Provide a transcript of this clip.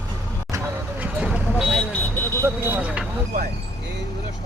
এটা কোথা থেকে?